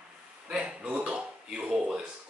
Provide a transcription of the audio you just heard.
ね、脱ぐという方法です。